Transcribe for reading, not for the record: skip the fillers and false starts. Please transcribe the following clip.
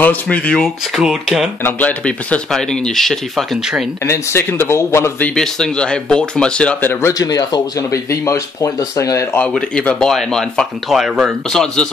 Pass me the aux cord, cunt. And I'm glad to be participating in your shitty fucking trend. And then second of all, one of the best things I have bought for my setup that originally I thought was going to be the most pointless thing that I would ever buy in my fucking entire room. Besides this,